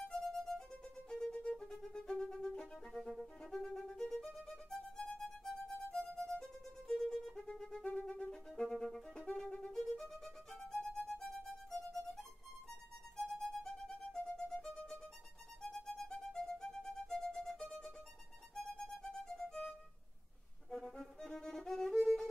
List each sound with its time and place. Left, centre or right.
0.1 s music: centre
2.9 s violin: centre
5.0 s music: centre
6.1 s violin: centre
7.4 s music: centre
7.8 s music: left
8.3 s music: centre
9.1 s music: centre
9.8 s violin: centre
19.0 s music: centre
20.7 s violin: centre